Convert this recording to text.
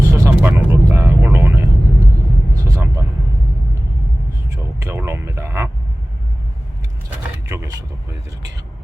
서산반으로 딱 올라오네요. 서산반으로 좋게 올라옵니다. 자, 이쪽에서도 보여드릴게요.